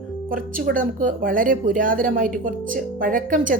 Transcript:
കുറച്ചുകൂടെ നമുക്ക് വളരെ പുരാതനമായിട്ട് കുറച്ച് പഴക്കം ചെന്ന.